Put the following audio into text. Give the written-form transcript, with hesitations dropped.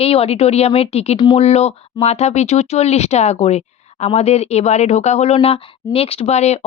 এই অডিটোরিয়ামের টিকিট মূল্য মাথা পিছু 40 টাকা করে। আমাদের এবারে ঢোকা হলো না, নেক্সট বারে।